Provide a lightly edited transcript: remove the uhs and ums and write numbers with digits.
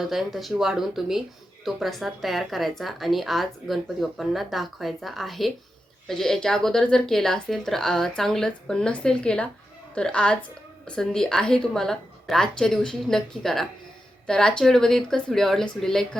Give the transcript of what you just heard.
तशी वाढून तुम्ही तो प्रसाद तयार करायचा आणि आज गणपती बाप्पांना दाखवायचा आहे. म्हणजे याच्या अगोदर जर केला असेल तर चांगलंच, पण नसेल केला तर आज संधी आहे तुम्हाला, तर आजच्या दिवशी नक्की करा. तर आजच्या व्हिडिओमध्ये इतकंच. व्हिडिओ आवडल्यास व्हिडिओ लाईक करा.